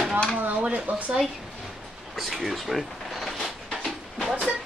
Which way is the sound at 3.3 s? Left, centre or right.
Centre.